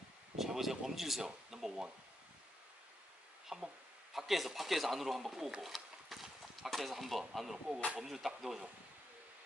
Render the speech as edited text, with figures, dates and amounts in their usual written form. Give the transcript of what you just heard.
잘 보세요. 엄지를 세워. Number one. 한번 밖에서 안으로 한번 꼬고, 밖에서 한번 안으로 꼬고 엄지를 딱 넣어줘.